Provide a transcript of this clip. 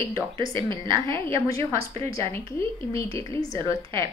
एक डॉक्टर से मिलना है या मुझे हॉस्पिटल जाने की इमीडिएटली ज़रूरत है।